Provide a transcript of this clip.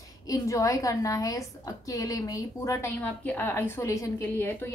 Enjoy करना है इस अकेले में। ये पूरा टाइम आपके आइसोलेशन के लिए है, तो।